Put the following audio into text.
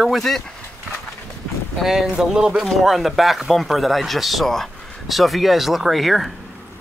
With it, and a little bit more on the back bumper that I just saw. So if you guys look right here,